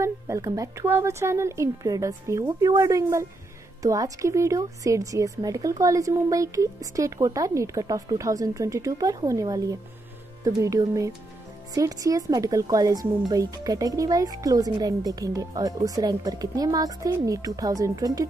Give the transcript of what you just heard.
Welcome back to our channel In Traders. We hope you are doing well. तो आज की video Seth GS medical college Mumbai की state quota NEET cut off 2022 पर होने वाली है। तो वीडियो में सेठ GS medical college Mumbai की category wise closing rank देखेंगे और उस रैंक पर कितने मार्क्स थे नीट 2022।